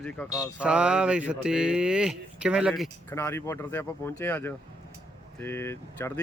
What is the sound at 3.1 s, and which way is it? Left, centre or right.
Speech, centre.